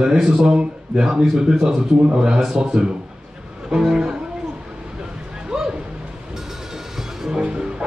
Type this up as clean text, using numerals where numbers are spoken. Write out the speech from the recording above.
Der nächste Song, der hat nichts mit Pizza zu tun, aber der heißt trotzdem so.